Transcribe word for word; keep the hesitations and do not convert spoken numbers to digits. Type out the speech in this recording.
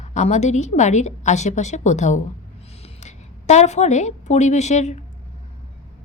আমাদেরই বাড়ির আশেপাশে কোথাও। তার ফলে পরিবেশের।